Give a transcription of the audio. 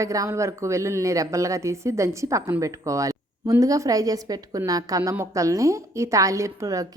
గ్రాముల వరకు వెల్లుల్లిని రెబ్బలుగా తీసి దంచి పక్కన పెట్టుకోవాలి. ముందుగా ఫ్రై చేసి పెట్టుకున్న కంద ముక్కల్ని ఈ తాలింపులోకి.